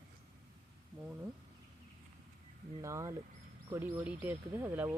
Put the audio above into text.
3 4 கொடி ஓடிட்டே இருக்குது. அதில்.